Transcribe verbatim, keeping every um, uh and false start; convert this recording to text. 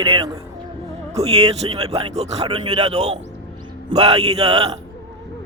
되는 거예요. 그 예수님을 판 그 가룟 유다도 마귀가.